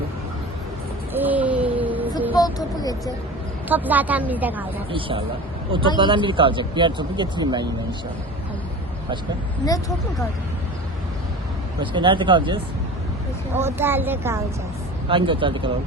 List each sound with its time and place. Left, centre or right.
1.1 s a sound: centre
2.3 s a sound: centre
3.7 s a woman's voice: centre
4.9 s speech: centre
11.8 s speech: centre
13.6 s speech: centre